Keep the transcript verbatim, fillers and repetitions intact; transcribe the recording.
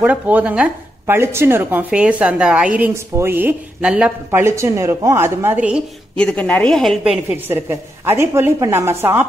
கூட போதுங்க, பளிச்சுன்னு இருக்கும் ஃபேஸ். அந்த ஐரிங்ஸ் போய் நல்லா பளிச்சுன்னு இருக்கும். அது மாதிரி இதுக்கு நிறைய ஹெல்த் பெனிஃபிட்ஸ் இருக்கு. அதே போல இப்ப நம்ம சாப்பிட